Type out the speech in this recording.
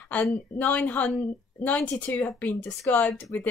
and 992 have been described.